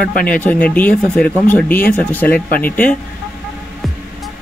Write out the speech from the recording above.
பண்ணி வச்சோம். இங்கே டிஎஃப்எஃப் இருக்கும். So DFF select பண்ணிவிட்டு.